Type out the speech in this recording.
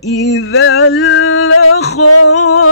إذا لخاسرون.